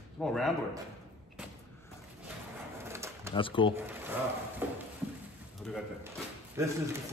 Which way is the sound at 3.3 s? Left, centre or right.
Centre.